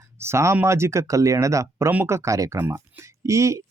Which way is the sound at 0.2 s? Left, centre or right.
Right.